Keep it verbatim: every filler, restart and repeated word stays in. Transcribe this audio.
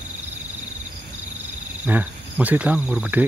Nah, masih tang, baru gede.